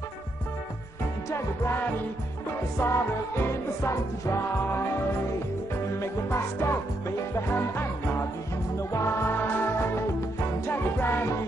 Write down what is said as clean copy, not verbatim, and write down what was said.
Tell your granny, put the sorrel in the sun to dry. Make the pastel, bake the ham, and now do you know why? Tell your granny.